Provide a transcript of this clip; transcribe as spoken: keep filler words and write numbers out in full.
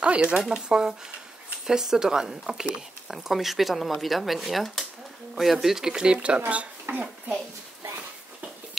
Ah, ihr seid noch voll feste dran. Okay, dann komme ich später nochmal wieder, wenn ihr euer Bild geklebt habt. Okay.